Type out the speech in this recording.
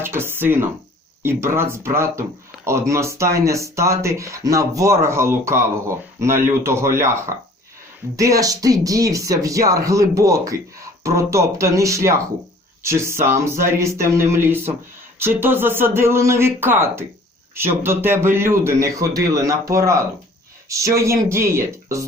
Батько з сином і брат з братом одностайне стати на ворога лукавого, на лютого ляха. Де ж ти дівся в яр глибокий, протоптаний шляху? Чи сам заріс темним лісом, чи то засадили нові кати, щоб до тебе люди не ходили на пораду? Що їм діять?